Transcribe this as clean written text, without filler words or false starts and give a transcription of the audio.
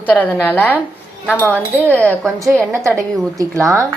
ஊற்றுறதுனால நம்ம வந்து கொஞ்சம் எண்ணெய் தடவி ஊற்றிக்கலாம்.